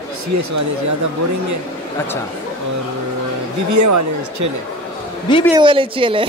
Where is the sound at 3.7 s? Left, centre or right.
Right.